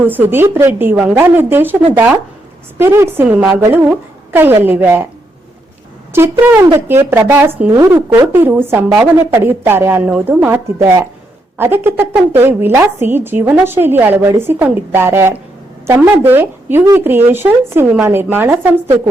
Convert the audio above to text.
ಸುದೀಪ್ ರೆಡ್ಡಿ ವಂಗ ನಿರ್ದೇಶನದ ಸ್ಪಿರಿಟ್ ಸಿನಿಮಾಗಳು ಕೈಯಲ್ಲಿವೆ. ಚಿತ್ರವೊಂದಕ್ಕೆ ಪ್ರಭಾಸ್ 100 ಕೋಟಿ ರು ಸಂಭಾವನೆ ಪಡೆಯುತ್ತಾರೆ ಅನ್ನೋದು ಮಾತಿದೆ. ಅದಕ್ಕೆ ತಕ್ಕಂತೆ ವಿಲಾಸಿ ಜೀವನ ಶೈಲಿ ಅಳವಡಿಸಿಕೊಂಡಿದ್ದಾರೆ. ತಮ್ಮದೇ UV creation cinema ನಿರ್ಮಾಣ ಸಂಸ್ಥೆ.